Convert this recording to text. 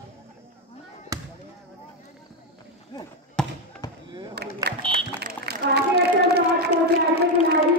काफी अच्छा shot courtyard के खिलाड़ी।